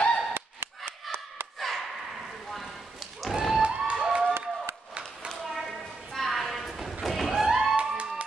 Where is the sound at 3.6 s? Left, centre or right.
Right.